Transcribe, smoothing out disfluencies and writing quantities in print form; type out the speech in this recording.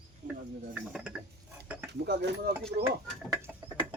Muka gari mana ki bro.